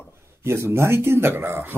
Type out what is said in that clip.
いや、その泣いてんだから、